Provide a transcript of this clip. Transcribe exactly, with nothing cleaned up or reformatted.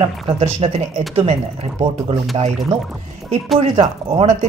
പ്രദർശനത്തിന് എത്തുമെന്ന് റിപ്പോർട്ടുകളുണ്ടായിരുന്നു. ഇപ്പോഴിതാ ഓണത്തിന്.